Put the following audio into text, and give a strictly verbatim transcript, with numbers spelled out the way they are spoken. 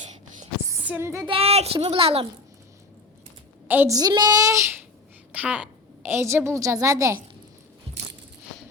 Şimdi de kimi bulalım? Ece mi? Ka- Ece bulacağız hadi.